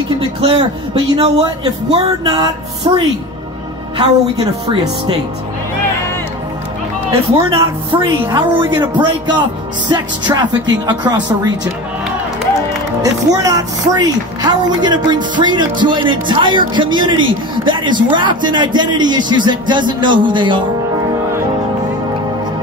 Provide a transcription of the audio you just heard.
Can declare, but you know what? If we're not free, how are we going to free a state? If we're not free, how are we going to break off sex trafficking across a region? If we're not free, how are we going to bring freedom to an entire community that is wrapped in identity issues that doesn't know who they are?